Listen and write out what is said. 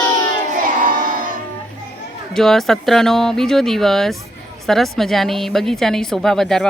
જો, સત્રનો બીજો દિવસ, સરસ મજાની બગીચાની શોભા વધારવા.